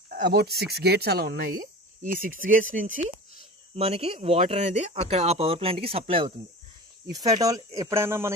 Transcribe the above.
About 6 gates అలా ఉన్నాయి. ఈ 6 గేట్స్ నుంచి మనకి వాటర్ అనేది అక్కడ ఆ పవర్ ప్లాంట్కి సప్లై అవుతుంది. If at all ఎప్పుడైనా మన